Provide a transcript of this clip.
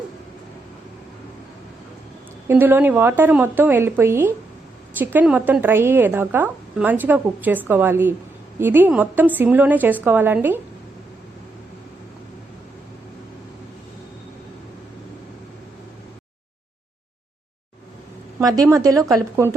ఇందులోని వాటర్ మొత్తం వెళ్ళిపోయి చికెన్ మొత్తం డ్రై అయ్యేదాకా మంచిగా కుక్ చేసుకోవాలి. ఇది మొత్తం సిమ్లోనే చేసుకోవాలండి. మధ్య మధ్యలో కలుపుకుంటూ.